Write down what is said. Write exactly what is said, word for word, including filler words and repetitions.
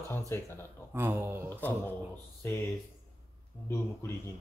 完成かなと。ああ、あとはもう、清ルームクリーニング。